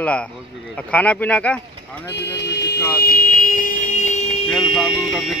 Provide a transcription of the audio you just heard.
और खाना पीना का? खाने पीने की दिक्कत, तेल साबुन का।